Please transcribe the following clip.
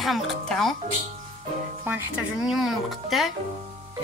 مقطعه، وغنحتاجو الليمون مقطع.